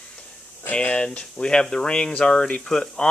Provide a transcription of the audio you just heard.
And we have the rings already put